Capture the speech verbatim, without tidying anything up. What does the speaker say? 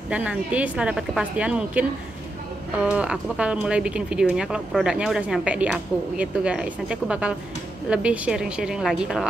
Dan nanti setelah dapat kepastian mungkin uh, aku bakal mulai bikin videonya kalau produknya udah nyampe di aku gitu guys. Nanti aku bakal lebih sharing-sharing lagi kalau.